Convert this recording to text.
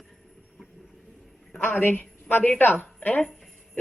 ആ അതെ മതി കേട്ടോ.